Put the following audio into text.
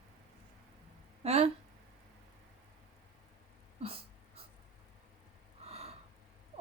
Huh?